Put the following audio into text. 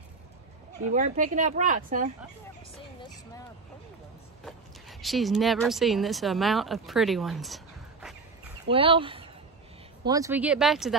You weren't picking up rocks, huh? I've never seen this amount of pretty ones. She's never seen this amount of pretty ones. Well, once we get back to the